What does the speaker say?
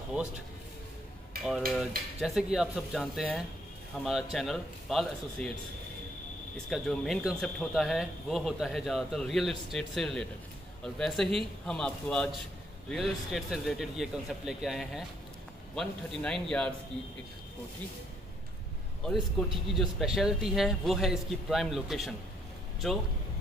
Host. और जैसे कि आप सब जानते हैं, हमारा चैनल पाल एसोसिएट्स, इसका जो मेन कंसेप्ट होता है वो होता है ज़्यादातर रियल एस्टेट से रिलेटेड। और वैसे ही हम आपको आज रियल एस्टेट से रिलेटेड ये कंसेप्ट लेके आए हैं। 139 यार्ड्स की एक कोठी, और इस कोठी की जो स्पेशलिटी है वो है इसकी प्राइम लोकेशन, जो।